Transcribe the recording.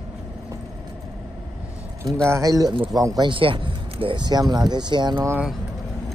Chúng ta hãy lượn một vòng quanh xe để xem là cái xe nó.